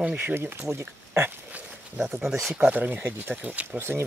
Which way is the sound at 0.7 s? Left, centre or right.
Right.